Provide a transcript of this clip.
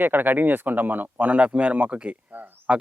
ఇక్కడ కటింగ్ చేసుకుంటాం మనం 1.5 మీటర్ మొక్కకి. ఆ.